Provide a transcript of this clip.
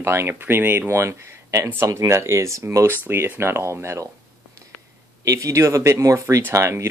Buying a pre-made one and something that is mostly, if not all, metal. If you do have a bit more free time, you